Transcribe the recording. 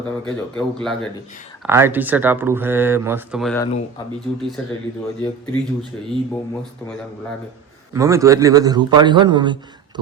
તમે કહેજો કેવું લાગે નહીં. આ ટી શર્ટ આપણું છે મસ્ત મજાનું. આ બીજું ટી શર્ટ લીધું, હજી એક ત્રીજું છે, એ બહુ મસ્ત મજાનું લાગે. મમ્મી, તું એટલી બધી રૂપાળી હોય ને મમ્મી. તો.